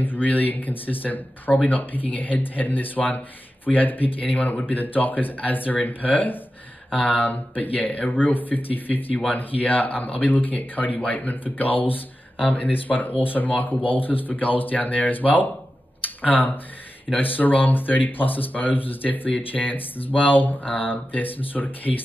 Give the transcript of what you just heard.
Really inconsistent. Probably not picking a head-to-head in this one. If we had to pick anyone, it would be the Dockers as they're in Perth. But yeah, a real 50-50 one here. I'll be looking at Cody Weightman for goals in this one. Also Michael Walters for goals down there as well. You know, Serong, 30 plus disposals is definitely a chance as well. There's some sort of key